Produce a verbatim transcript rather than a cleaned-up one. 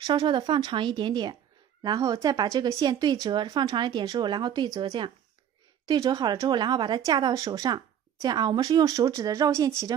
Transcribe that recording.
稍稍的放长一点点，然后再把这个线对折，放长一点之后，然后对折，这样对折好了之后，然后把它架到手上，这样啊，我们是用手指的绕线起针。